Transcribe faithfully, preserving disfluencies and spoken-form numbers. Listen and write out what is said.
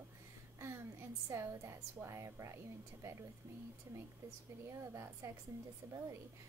Um, and so that's why I brought you into bed with me to make this video about sex and disability.